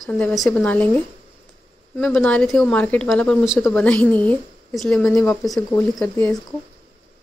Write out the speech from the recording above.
पसंद है वैसे बना लेंगे। मैं बना रही थी वो मार्केट वाला, पर मुझसे तो बना ही नहीं है, इसलिए मैंने वापस से गोल ही कर दिया इसको।